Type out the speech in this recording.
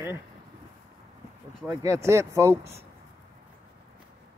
Looks like that's it, folks.